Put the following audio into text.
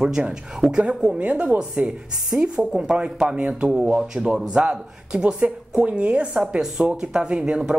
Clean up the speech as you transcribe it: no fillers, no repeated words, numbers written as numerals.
Por diante. O que eu recomendo a você, se for comprar um equipamento outdoor usado, que você conheça a pessoa que está vendendo para